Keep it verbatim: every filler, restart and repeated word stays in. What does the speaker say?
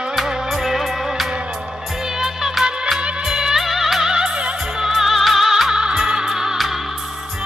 ជាតបានឬជាវាសនា។